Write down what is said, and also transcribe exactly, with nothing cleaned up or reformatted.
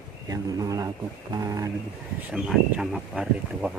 yang melakukan semacam apa ritual.